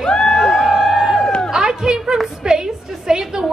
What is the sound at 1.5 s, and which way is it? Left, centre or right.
Chatter, right.